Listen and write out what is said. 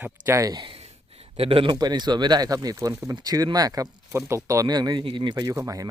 ทับใจ แต่เดินลงไปในสวนไม่ได้ครับนี่ฝนคือมันชื้นมากครับฝนตกต่อเนื่องนี่มีพายุเข้ามาเห็นไหม